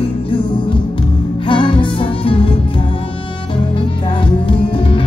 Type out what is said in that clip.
Rindu, hanya satu kau perlu tahu.